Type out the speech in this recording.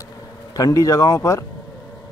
ठंडी जगहों पर।